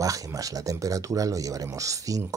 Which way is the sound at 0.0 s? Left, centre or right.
Right.